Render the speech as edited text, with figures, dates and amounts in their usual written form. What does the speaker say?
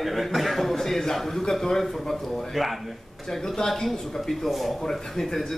Sì, esatto, l'educatore e il formatore. Grande. Cioè il growth hacking, se ho capito correttamente leggendo